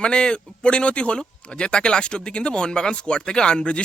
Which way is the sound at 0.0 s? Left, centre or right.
Left.